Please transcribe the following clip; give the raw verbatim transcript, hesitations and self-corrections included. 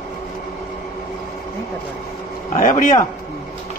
नहीं कर रहा है। आया बढ़िया।